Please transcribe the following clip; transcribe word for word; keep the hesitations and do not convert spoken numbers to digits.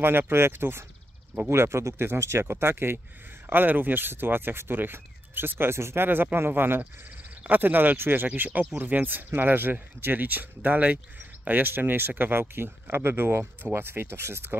Projektów, w ogóle produktywności jako takiej, ale również w sytuacjach, w których wszystko jest już w miarę zaplanowane, a ty nadal czujesz jakiś opór, więc należy dzielić dalej na jeszcze mniejsze kawałki, aby było łatwiej to wszystko.